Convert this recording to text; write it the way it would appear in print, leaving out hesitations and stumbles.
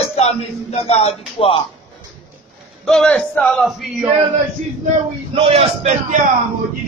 Stanno i sindacati qua? Dove sta la FIO? Noi aspettiamo, gli